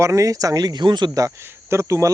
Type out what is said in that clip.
फवारणी चांगली घेऊनसुद्धा तर तुम्हाला.